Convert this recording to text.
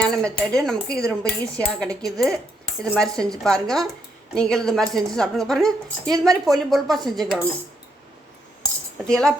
Method நமக்கு இது ரொம்ப ஈஸியாக கிடைக்கிது. இது மாதிரி செஞ்சு பாருங்கள். நீங்கள் இது மாதிரி செஞ்சு சாப்பிடுங்க பாருங்கள். இது மாதிரி பொலி பொழுப்பாக செஞ்சுக்கிறணும். பற்றியெல்லாம்.